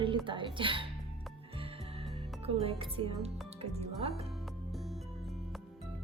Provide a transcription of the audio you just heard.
Прилітають. Колекція Каділак.